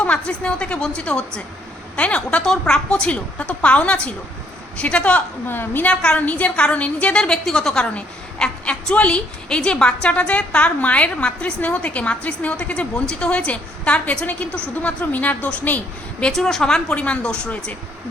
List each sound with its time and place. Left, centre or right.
0.0 s a woman's voice: centre
5.5 s a woman's voice: left
5.8 s a woman's voice: centre
16.3 s a woman's voice: centre